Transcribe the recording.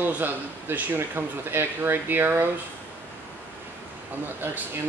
This unit comes with Acurite DROs on the X and